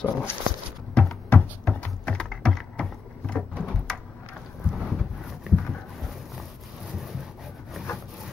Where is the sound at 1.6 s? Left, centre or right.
Centre.